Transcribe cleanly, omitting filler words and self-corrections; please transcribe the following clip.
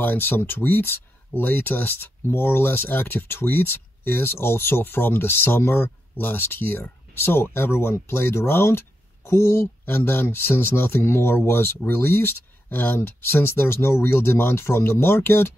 Find some tweets. Latest more or less active tweets is also from the summer last year. So everyone played around, cool, and then since nothing more was released and since there's no real demand from the market,